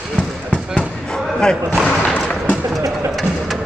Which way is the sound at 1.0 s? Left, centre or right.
Centre.